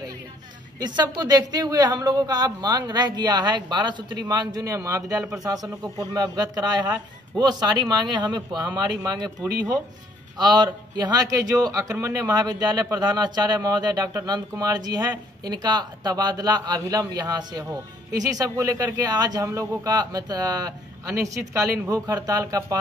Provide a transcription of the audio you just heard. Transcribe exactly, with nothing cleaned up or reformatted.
रही है। इस सब को देखते हुए हम लोगों का अब मांग रह गया है, बारह सूत्री मांग जो ने महाविद्यालय प्रशासन को पूर्व में अवगत कराया है, वो सारी मांगे हमें हमारी मांगे पूरी हो। और यहाँ के जो अकर्मण्य महाविद्यालय प्रधानाचार्य महोदय डॉक्टर नंद कुमार जी हैं, इनका तबादला अविलंब यहाँ से हो। इसी सब को लेकर के आज हम लोगों का अनिश्चितकालीन भूख हड़ताल का।